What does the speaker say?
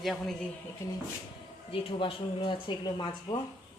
যখন এই যে এখানে জেঠু বাসনগুলো আছে এগুলো মাজবো।